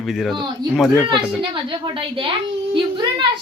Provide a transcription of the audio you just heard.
ಬಿದ್ದಿರೋದು ಮದುವೆ ಫೋಟೋ. ಅಷ್ಟೇ ಮದ್ವೆ ಫೋಟೋ ಇದೆ ಇಬ್ರು.